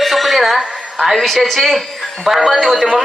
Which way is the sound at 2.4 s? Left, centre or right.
Centre.